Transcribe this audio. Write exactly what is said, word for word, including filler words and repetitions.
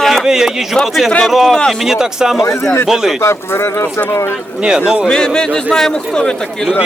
І ви, я їжджу по цих дорогах, і мені так само болить. Так выражался, но Ні, ну Ми, ми не знаємо, хто ви такі.